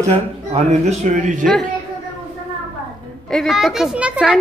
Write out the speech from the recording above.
Zaten annen de söyleyecek. Evet bakalım. Sen.